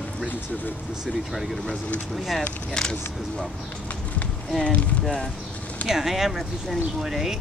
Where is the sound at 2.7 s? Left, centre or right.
Centre.